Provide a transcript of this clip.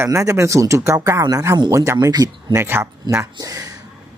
น่าจะเป็น 0.99 นะ ถ้าหมูอ้วนจำไม่ผิดนะครับนะ